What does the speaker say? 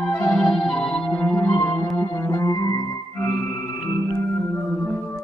(no speech)